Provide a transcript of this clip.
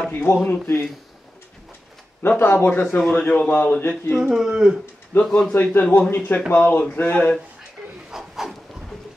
Nějaký vohnutý. Na táboře se urodilo málo dětí. Dokonce i ten ohníček málo hřeje.